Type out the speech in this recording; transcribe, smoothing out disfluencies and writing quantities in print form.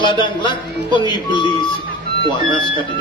Ladang gelah pang I Beli waras kadi.